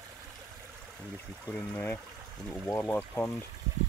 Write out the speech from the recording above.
Beautifully put in there, a little wildlife pond.